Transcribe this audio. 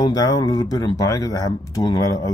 Down a little bit in buying because I'm doing a lot of other